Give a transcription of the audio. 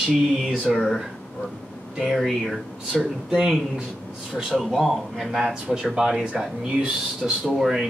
Cheese or dairy or certain things for so long, and that's what your body has gotten used to storing.